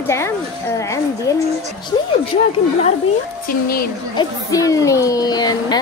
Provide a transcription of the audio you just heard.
عام ديال شنو هي dragon بالعربية؟ تنين. التنين.